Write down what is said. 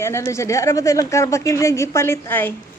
Ano siya diha ra ba to ilang karbakil niya gipalit ay.